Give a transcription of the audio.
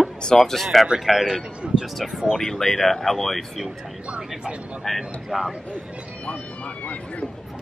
So I've just fabricated just a 40 litre alloy fuel tank, and